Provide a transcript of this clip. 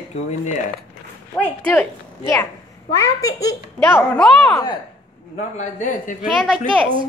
Go in there. Wait. Do it. Yeah. Why don't they eat? No, wrong. Not like that. Not like this. Hand like this.